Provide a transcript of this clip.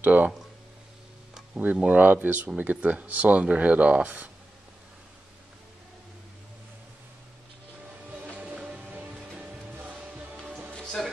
So it'll be more obvious when we get the cylinder head off. Set a